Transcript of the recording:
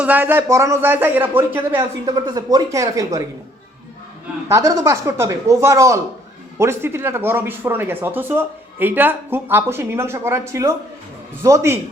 যায় যায়, পড়ানো যায় যায়, এরা পরীক্ষা দেবে, এখন চিন্তা করতেছে পরীক্ষা এরা ফেল করে কিনা, তাদেরও তো পাস করতে হবে। ওভারঅল পরিস্থিতিটা একটা বড় বিস্ফোরণে গেছে, অথচ এইটা খুব আপোষে মীমাংসা করার ছিল। যদি।